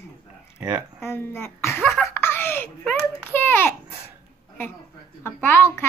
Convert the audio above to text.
Yeah. And then broke it. I broke.